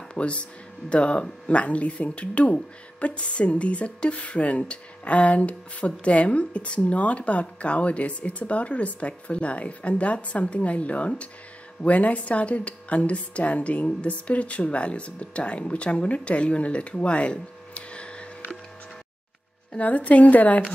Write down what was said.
Was the manly thing to do. But Sindhis are different. And for them, it's not about cowardice, it's about a respect for life. And that's something I learned when I started understanding the spiritual values of the time, which I'm going to tell you in a little while. Another thing that I've